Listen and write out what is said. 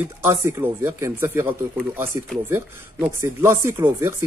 Aciclovir. كاين بزاف يغلطوا يقولوا acide clovir، donc c'est de l'aciclovir. C'est.